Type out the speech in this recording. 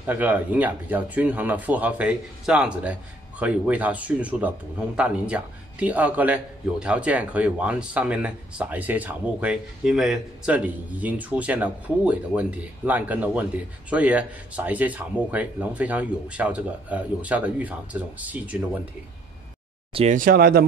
那个营养比较均衡的复合肥，这样子呢可以为它迅速的补充氮磷钾。第二个呢，有条件可以往上面呢撒一些草木灰，因为这里已经出现了枯萎的问题、烂根的问题，所以撒一些草木灰能非常有效的预防这种细菌的问题。剪下来的。